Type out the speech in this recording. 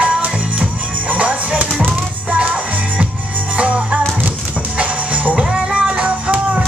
And what's been messed up for us? When I look around.